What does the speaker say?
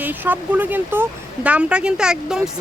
এই সবগুলো কিন্তু দামটা কিন্তু একদম।